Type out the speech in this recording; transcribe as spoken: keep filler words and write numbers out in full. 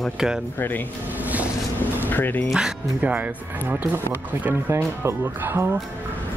Look good. Pretty. Pretty. You guys, I know it doesn't look like anything, but look how